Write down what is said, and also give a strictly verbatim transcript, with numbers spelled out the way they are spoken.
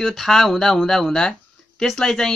त्यो थाहा हुँदा हुँदा हुँदा त्यसलाई चाहिँ।